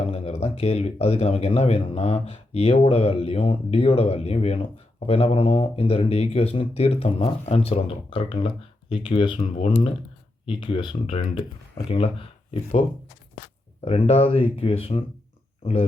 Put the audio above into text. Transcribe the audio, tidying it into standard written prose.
காண்கங்கிறது தான் கேள்வி. அதுக்கு நமக்கு என்ன வேணும்னா ஏவோட வேல்யூயும் டியோட வேல்யூயும் வேணும். அப்போ என்ன பண்ணணும்? இந்த ரெண்டு ஈக்குவேஷனையும் தீர்த்தோம்னா ஆன்சர் வந்துடும். கரெக்டுங்களா? Equation 1, equation 2. ஓகேங்களா? இப்போது ரெண்டாவது ஈக்குவேஷனில்.